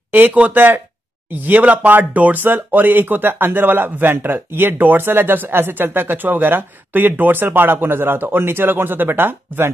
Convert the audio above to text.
एक होता है ये वाला पार्ट डोर्सल और एक होता है अंदर वाला वेंट्रल। ये डोर्सल है, जब ऐसे चलता है कछुआ वगैरह तो ये डोर्सल पार्ट आपको नजर आता है, और नीचे वाला कौन सा होता है बेटा?